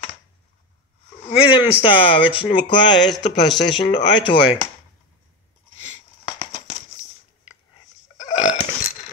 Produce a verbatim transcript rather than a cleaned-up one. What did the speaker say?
Rhythm Star, which requires the PlayStation EyeToy.